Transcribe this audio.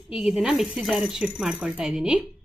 ಈಗ ಇದನ್ನು ಮಿಕ್ಸಿ ಜಾರಿಗೆ ಶಿಫ್ಟ್ ಮಾಡ್ಕೊಳ್ತಾ ಇದ್ದೀನಿ.